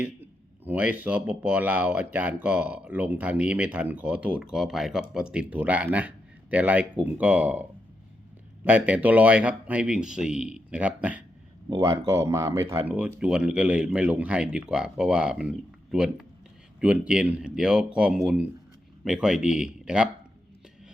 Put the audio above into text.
หวยสปปลาวอาจารย์ก็ลงทางนี้ไม่ทันขอโทษขออภัยครับเพราะติดธุระนะ แต่รายกลุ่มก็ได้แต่ตัวลอยครับให้วิ่ง4นะครับนะ เมื่อวานก็มาไม่ทันโอ้จวนก็เลยไม่ลงให้ดีกว่า เพราะว่ามันจวนเจน เดี๋ยวข้อมูลไม่ค่อยดีนะครับ